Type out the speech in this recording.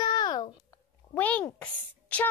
Go! Winx.